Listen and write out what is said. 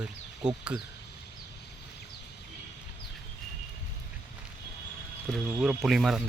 கொக்கு. ஒரு ஊரப்புளி மரம்.